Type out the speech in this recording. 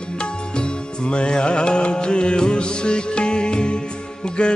मैं आज उसकी।